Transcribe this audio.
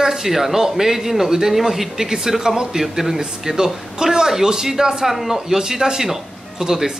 シアの名人の腕にも匹敵するかもって言ってるんですけど、これは吉田さんの、吉田氏のことです。